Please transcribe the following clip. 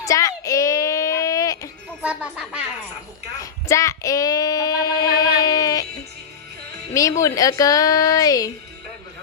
จ๊ะเอ จ๊ะเอ มีบุญเออเกย